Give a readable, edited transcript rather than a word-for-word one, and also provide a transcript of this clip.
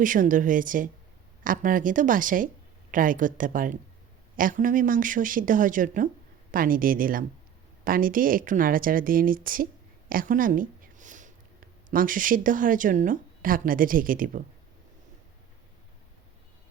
খুবই সুন্দর হয়েছে। আপনারা কিন্তু বাসায় ট্রাই করতে পারেন। এখন আমি মাংস সিদ্ধ হওয়ার জন্য পানি দিয়ে দিলাম। পানি দিয়ে একটু নাড়াচাড়া দিয়ে নিচ্ছি। এখন আমি মাংস সিদ্ধ হওয়ার জন্য ঢাকনা দিয়ে ঢেকে দিব।